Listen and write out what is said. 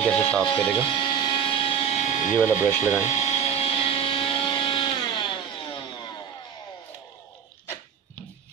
कैसे साफ़ करेगा। ये वाला ब्रश लगाएं।